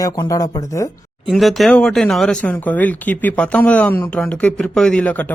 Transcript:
கொண்டாடப்படுது. இந்த தேவகோட்டை நகர சிவன் கோவில் கிபி 19ஆம் நூற்றாண்டுக்கு பிற்பகுதியில்.